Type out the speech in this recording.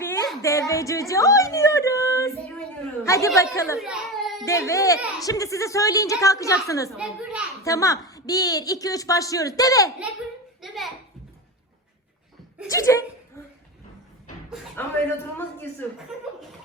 Biz deve cüce oynuyoruz. Hadi bakalım. Deve. Şimdi size söyleyince kalkacaksınız. Tamam. 1, 2, 3 başlıyoruz. Deve. Cüce. Ama öyle oturulmaz ki Yusuf.